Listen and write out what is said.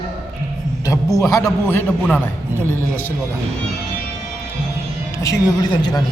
डब्बू, हा डब्बू, हे डब्बू नाणं आहे, इथं लिहिलेलं असेल बघा. अशी वेगळी त्यांची नाणी.